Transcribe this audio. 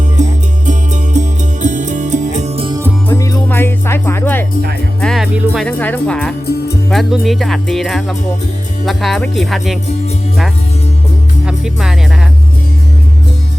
มันมีรูไมค์ซ้ายขวาด้วย ใช่ครับ มีรูไมค์ทั้งซ้ายทั้งขวาเพราะฉะนั้นรุ่นนี้จะอัดดีนะฮะลำโพงราคาไม่กี่พันเอง นะผมทำคลิปมาเนี่ยนะฮะ